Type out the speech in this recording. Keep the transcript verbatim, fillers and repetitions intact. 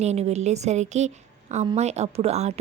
నేను వెళ్ళేసరికి ఆ అమ్మాయి అప్పుడు ఆటో.